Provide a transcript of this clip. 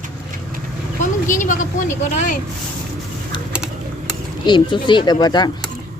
เพราะเมื่อกี้นี่บอกกระปุ้นอีกก็ได้ อิ่มซูชิเดี๋ยวบ่จ้ะ